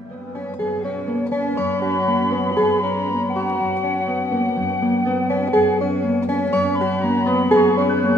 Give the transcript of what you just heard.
(no speech)